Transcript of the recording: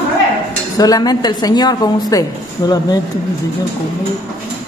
Solamente el Señor con usted. Solamente mi Señor conmigo.